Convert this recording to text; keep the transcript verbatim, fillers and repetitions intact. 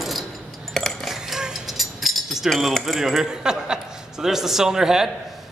Just doing a little video here. So there's the cylinder head.